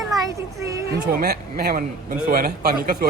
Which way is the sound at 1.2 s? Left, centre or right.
Right.